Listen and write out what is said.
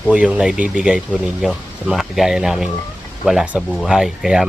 Po yung naibibigay po ninyo sa mga kagaya naming wala sa buhay. Kaya